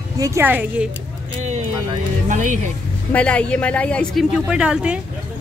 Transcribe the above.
ये क्या है? ये मलाई है। मलाई, ये मलाई आइसक्रीम के ऊपर डालते हैं।